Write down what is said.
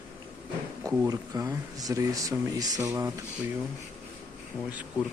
Курка з рисом і салаткою. Ось курка.